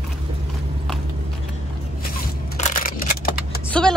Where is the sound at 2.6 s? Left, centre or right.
Left.